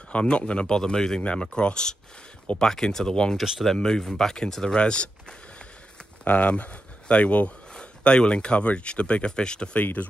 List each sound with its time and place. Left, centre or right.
0.1 s speech: left
0.7 s speech: centre
4.7 s speech: left
6.2 s speech: left